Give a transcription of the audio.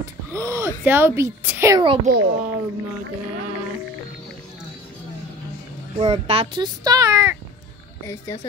That would be terrible. Oh my god. We're about to start. It's just